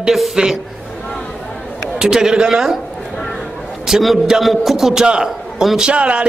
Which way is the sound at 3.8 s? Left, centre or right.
Centre.